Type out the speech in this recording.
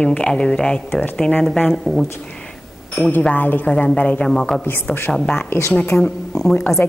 Előre egy történetben, úgy válik az ember egyre magabiztosabbá. És nekem az